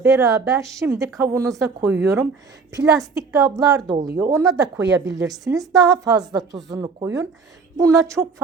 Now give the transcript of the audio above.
Beraber şimdi kavanoza koyuyorum. Plastik kablar da oluyor. Ona da koyabilirsiniz. Daha fazla tuzunu koyun. Buna çok